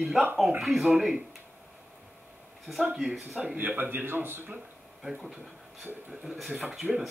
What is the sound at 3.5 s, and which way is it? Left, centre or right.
A man's voice, right.